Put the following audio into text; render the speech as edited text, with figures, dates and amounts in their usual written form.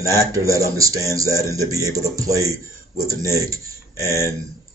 An actor that understands that and to be able to play with Nick and